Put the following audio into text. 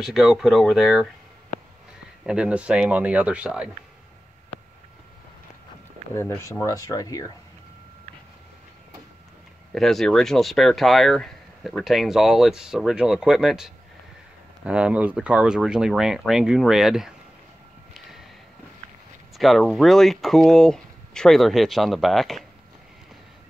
Ago put over there, and then the same on the other side. And then there's some rust right here. It has the original spare tire. It retains all its original equipment. The car was originally Rangoon Red. It's got a really cool trailer hitch on the back.